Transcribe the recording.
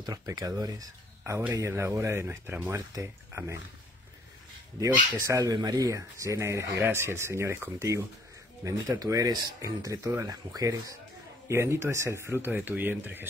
Pecadores, ahora y en la hora de nuestra muerte. Amén. Dios te salve María, llena eres de gracia, el Señor es contigo. Bendita tú eres entre todas las mujeres, y bendito es el fruto de tu vientre, Jesús.